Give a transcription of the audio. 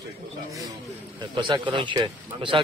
Il cosacco non c'è. Cosacco.